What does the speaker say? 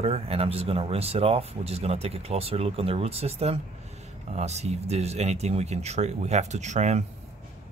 And I'm just gonna rinse it off. We're just gonna take a closer look on the root system, see if there's anything we have to trim.